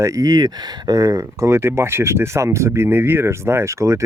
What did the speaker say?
І коли ти бачиш, ти сам собі не віриш, знаєш, коли ти.